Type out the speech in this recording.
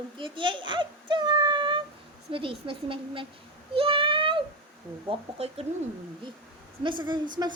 Cutie ay acha. Smile, smile, smile, smile. Yay! Oh, gwapo kay kuno. Smile, smile, smile.